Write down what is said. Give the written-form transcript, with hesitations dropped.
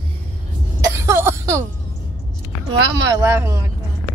Why am I laughing like that?